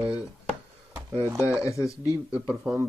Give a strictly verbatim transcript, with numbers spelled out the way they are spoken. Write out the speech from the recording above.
Uh, the S S D perform.